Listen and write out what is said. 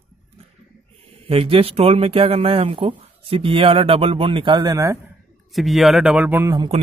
हेक्सेस्ट्रोल में क्या करना है, हमको सिर्फ ये वाला डबल बॉन्ड निकाल देना है, सिर्फ ये वाला डबल बॉन्ड हमको।